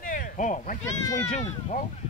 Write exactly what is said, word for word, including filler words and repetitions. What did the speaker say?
Hall, right there between Julie. Hall.